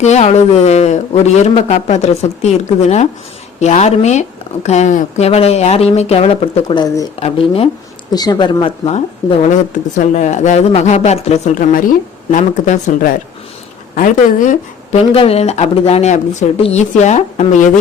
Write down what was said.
அவ்வளவு ஒரு எறும்பை காப்பாற்றுற சக்தி இருக்குதுன்னா யாருமே யாரையுமே கேவலப்படுத்தக்கூடாது அப்படின்னு கிருஷ்ண பரமாத்மா இந்த உலகத்துக்கு சொல்ற, அதாவது மகாபாரதத்தில் சொல்ற மாதிரி நமக்கு தான் சொல்றார். அடுத்தது பெண்கள் அப்படிதானே அப்படின்னு சொல்லிட்டு ஈஸியா நம்ம எதை